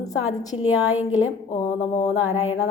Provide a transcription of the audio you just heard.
സാധിച്ചില്ല എങ്കിലും ഓ നമോ നാരായണ.